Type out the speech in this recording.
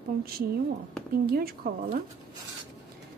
Pontinho, ó, pinguinho de cola.